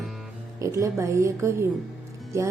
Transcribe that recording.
એટલે બાઈએ કહ્યું. ત્યાર.